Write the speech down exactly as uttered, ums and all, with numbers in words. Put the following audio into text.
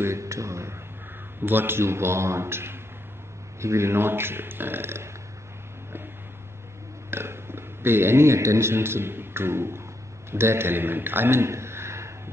It or what you want. He will not uh, pay any attention to, to that element. I mean,